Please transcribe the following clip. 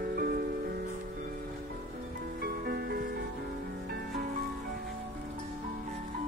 (no speech)